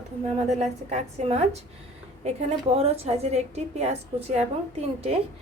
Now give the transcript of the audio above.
প্রথমে আমাদের লাগছে কাকসি মাছ। এখানে বড় সাইজের একটি পেঁয়াজ কুচি এবং 3টে